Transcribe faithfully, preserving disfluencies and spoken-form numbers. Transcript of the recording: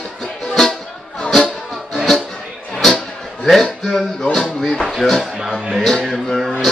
Left alone with just my memory.